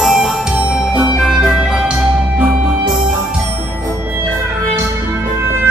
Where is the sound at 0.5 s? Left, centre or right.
Centre.